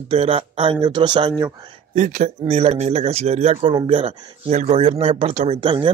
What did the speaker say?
Año tras año y que ni la Cancillería colombiana, ni el gobierno departamental, ni el